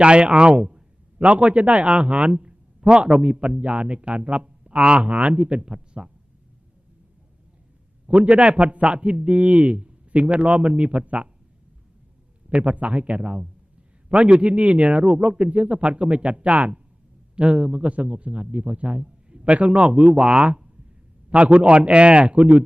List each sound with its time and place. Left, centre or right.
0.0 s speech: right
8.0 s speech: right
12.5 s a man's voice: right